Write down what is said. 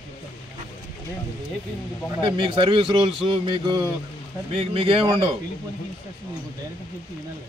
అంటే మీకు service rules మీకేం ఉండవు.